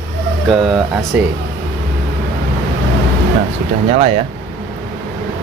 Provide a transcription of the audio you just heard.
ke AC. Nah, sudah nyala ya.